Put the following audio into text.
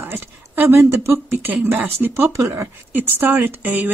And when the book became vastly popular, it started a